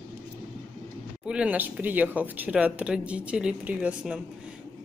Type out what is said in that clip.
Пуля наш приехал вчера от родителей, привез нам.